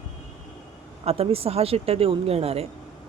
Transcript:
आता मी 6 शिट्ट्या देऊन घेणार आहे.